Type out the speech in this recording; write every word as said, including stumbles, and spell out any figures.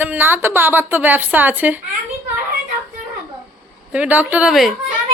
না তো বাবার তো ব্যবসা আছে। আমি বড় হয়ে ডক্টর হব। তুমি ডক্টর হবে?